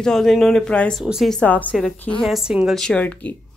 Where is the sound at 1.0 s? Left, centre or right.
Centre.